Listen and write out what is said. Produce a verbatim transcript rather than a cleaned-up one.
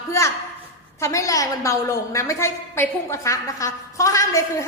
เพื่อ ทำให้แรงมันเบาลงนะ ไม่ใช่ไปพุ่งกระทะนะคะ ข้อห้ามเลยคือ